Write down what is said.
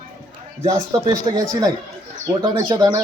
जास्त पेस्ट घ्यायची नाही. वाटाण्याच्या दाण्या.